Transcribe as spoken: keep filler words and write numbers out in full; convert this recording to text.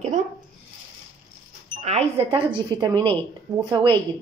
كده. عايزه تاخدي فيتامينات وفوائد.